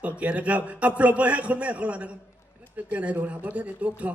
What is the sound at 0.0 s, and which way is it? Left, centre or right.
A man's voice, right.